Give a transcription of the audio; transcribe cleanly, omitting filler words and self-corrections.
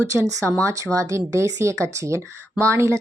பகுஜன் சமாஜ்வாதி தேசிய கட்சியின் மாநில